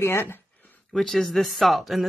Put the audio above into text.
Which is this salt. And